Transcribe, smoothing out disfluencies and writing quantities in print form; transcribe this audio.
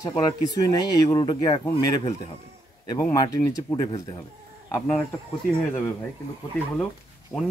করার কিছুই নেই, এই গরুটাকে এখন মেরে ফেলতে হবে এবং মাটির নিচে পুঁতে ফেলতে হবে। আপনার একটা ক্ষতি হয়ে যাবে ভাই, কিন্তু ক্ষতি হলেও অন্য।